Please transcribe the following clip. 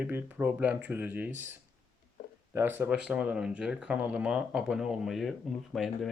Bir problem çözeceğiz. Derse başlamadan önce kanalıma abone olmayı unutmayın.